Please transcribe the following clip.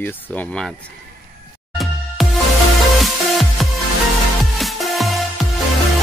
You so much.